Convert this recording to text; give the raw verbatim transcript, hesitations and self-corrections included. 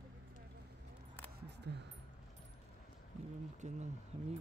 Así está. Ahí vemos que andan amigos.